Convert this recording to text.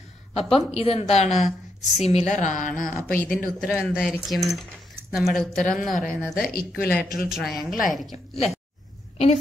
അപ്പം ഇതെന്താണ്? സിമിലർ ആണ്. അപ്പൊ ഇതിന്റെ ഉത്തരം എന്തായിരിക്കും? നമ്മുടെ ഉത്തരം എന്ന് പറയുന്നത് ഇക്വിലാറ്ററൽ ട്രയാങ്കിൾ ആയിരിക്കും, അല്ലേ? ഇനി.